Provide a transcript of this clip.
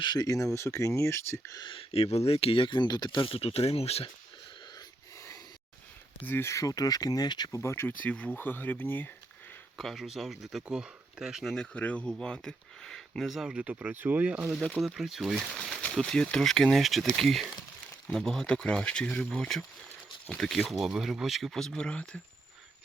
І на високій ніжці, і великий, як він дотепер тут утримався. Зійшов трошки нижче, побачив ці вуха грибні. Кажу завжди тако теж на них реагувати. Не завжди то працює, але деколи працює. Тут є трошки нижче такий набагато кращий грибочок. Отаких оби грибочків позбирати.